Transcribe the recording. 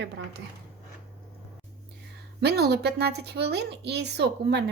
Прибрати. Минуло 15 хвилин, і сок у мене